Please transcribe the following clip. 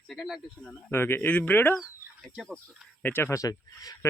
Second lactation అన్న. Okay, ఇది breed? HF వస్తుంది. హెచ్ఎఫ్ వస్తుంది.